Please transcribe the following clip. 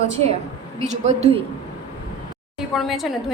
છે, બીજું બધુંય પણ મેં છે ને.